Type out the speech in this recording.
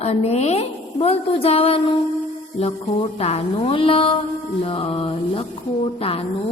અને બોલતું જવાનું. લખોટાનો લ, લ લખોટાનો.